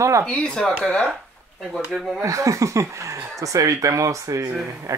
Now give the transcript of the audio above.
Y se va a cagar en cualquier momento. Entonces evitemos. Sí.